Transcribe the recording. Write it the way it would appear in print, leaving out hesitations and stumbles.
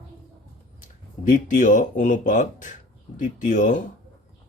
দ্বিতীয় অনুপাত, দ্বিতীয়।